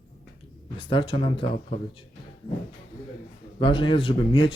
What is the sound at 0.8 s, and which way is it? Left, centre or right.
Speech, left.